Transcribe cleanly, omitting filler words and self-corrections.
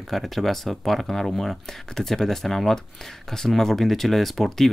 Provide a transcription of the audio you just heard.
Care trebuia să pară că n-are o mână, câte țepe de astea mi-am luat, ca să nu mai vorbim de cele sportive.